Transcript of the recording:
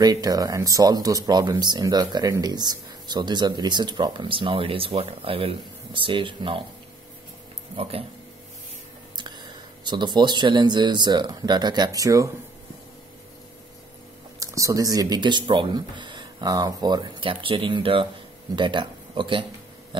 And solve those problems in the current days. So these are the research problems nowadays, what I will say now. Okay, so the first challenge is data capture. So this is the biggest problem for capturing the data. Okay.